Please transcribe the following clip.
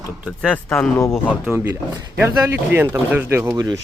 Тобто це стан нового автомобіля. Я взагалі клієнтам завжди говорю,